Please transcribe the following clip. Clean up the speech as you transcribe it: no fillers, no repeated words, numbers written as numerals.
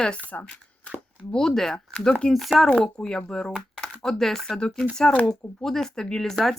Одеса буде до кінця року, я беру. Одеса до кінця року буде стабілізація.